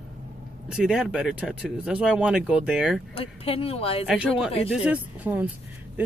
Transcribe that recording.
See, they had better tattoos. That's why I want to go there. Like Pennywise. Actually, this is, hold on.